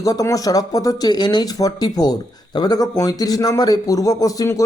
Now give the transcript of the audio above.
দীর্ঘতম সড়কপথ হচ্ছে NH 44। তবে দেখো 35 নম্বরে পূর্ব পশ্চিম।